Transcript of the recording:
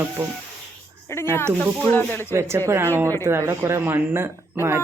അപ്പം തുമ്പപ്പൂ വെച്ചപ്പോഴാണ് ഓർത്തത് അവിടെ കുറേ മണ്ണ് മാറ്റി.